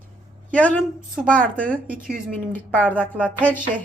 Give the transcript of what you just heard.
Yarım su bardağı 200 milimlik bardakla tel şehriye.